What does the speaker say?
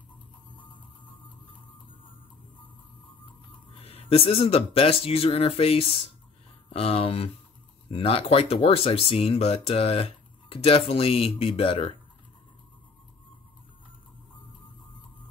This isn't the best user interface. Not quite the worst I've seen, but could definitely be better.